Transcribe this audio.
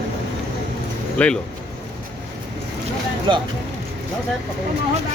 લઈ લો. લો.